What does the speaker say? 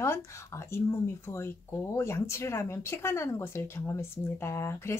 잇몸이 부어있고 양치를 하면 피가 나는 것을 경험했습니다. 그래서